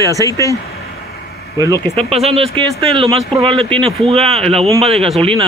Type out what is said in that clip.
De aceite. Pues lo que está pasando es que este lo más probable tiene fuga en la bomba de gasolina.